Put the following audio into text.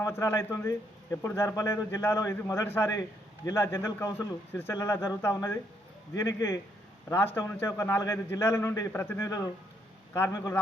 సంవత్సరాలు అవుతుంది, ఎప్పుడు జరపలేదు. జిల్లాలో ఇది మొదటిసారి జిల్లా జనరల్ కౌన్సిల్ సిరిసిల్లలో జరుగుతూ ఉన్నది. దీనికి రాష్ట్రం నుంచి ఒక 4-5 జిల్లాల నుండి ప్రతినిధులు కార్మికులు.